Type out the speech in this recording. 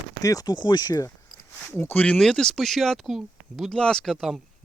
Тих, хто хоче укорінити спочатку, будь ласка, там.